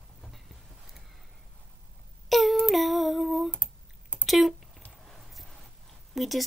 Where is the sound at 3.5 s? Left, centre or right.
Left.